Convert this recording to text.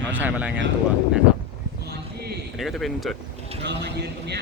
น้องชายมารายงานตัวนะครับ อันนี้ก็จะเป็นจุด